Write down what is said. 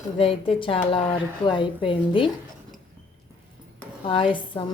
ఇదైతే చాలా వరకు అయిపోయింది పాయసం.